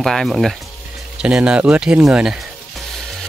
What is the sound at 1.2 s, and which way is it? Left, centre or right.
Speech, centre.